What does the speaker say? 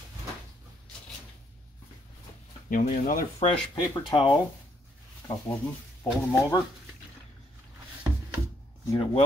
You'll need another fresh paper towel, a couple of them, fold them over, get it well.